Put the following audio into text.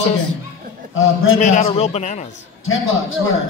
It's made out of real bananas. $10. Where?